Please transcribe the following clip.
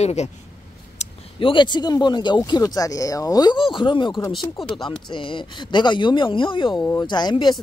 이렇게. 요게 지금 보는 게 5kg짜리예요. 어이구, 그러면 그럼 심고도 남지. 내가 유명해요. 자, MBS.